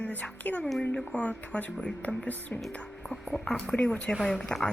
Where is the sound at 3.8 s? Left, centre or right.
Left.